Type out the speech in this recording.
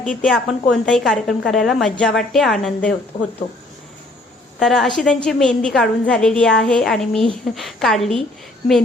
की ते आपण कोणताही कार्यक्रम करायला मज्जा वाटते, आनंद होतो. तर अशी त्यांची मेहंदी काढून झालेली आहे आणि मी काढली मेहंदी.